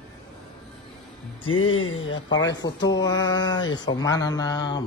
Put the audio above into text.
De appareil photo efa manana.